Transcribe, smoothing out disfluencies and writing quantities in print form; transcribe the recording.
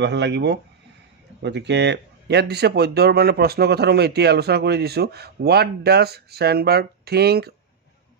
ভাল লাগিব। গতিকে ইয়াত দিছে পদ্যৰ মানে প্ৰশ্ন কথাটো মই এতিয়া আলোচনা কৰি দিছোঁ। What does Sandburg think?